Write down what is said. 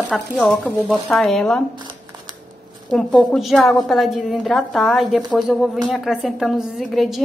A tapioca, eu vou botar ela com um pouco de água para ela desidratar e depois eu vou vir acrescentando os ingredientes.